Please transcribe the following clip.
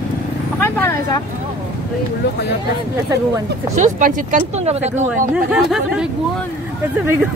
Pakain pa ka na isa? Ulo kaya. That's a good one. Sus, pancit canton na ba That's a good one. That's a big one. That's a big one.